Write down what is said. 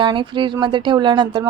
आणि फ्रीजमध्ये ठेवल्यानंतर.